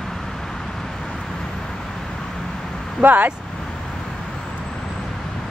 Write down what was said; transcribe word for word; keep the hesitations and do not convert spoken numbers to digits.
Бась.